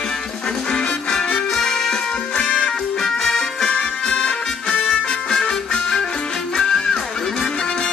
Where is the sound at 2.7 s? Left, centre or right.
Centre.